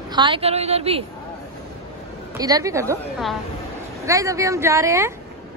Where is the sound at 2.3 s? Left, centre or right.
Centre.